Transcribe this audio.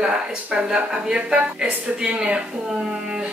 La espalda abierta. Este tiene un